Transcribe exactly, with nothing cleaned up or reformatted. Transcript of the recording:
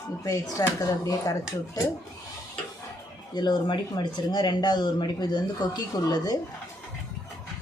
இப்போ எக்ஸ்ட்ரா இருக்கிறத அப்படியே கரைச்சி விட்டு இதில் ஒரு மடிப்பு மடிச்சிருங்க. ரெண்டாவது ஒரு மடிப்பு, இது வந்து கொக்கிக்கு உள்ளது.